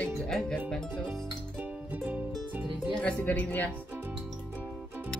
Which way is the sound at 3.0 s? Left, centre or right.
Left.